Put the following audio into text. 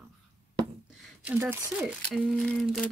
And that's it. And that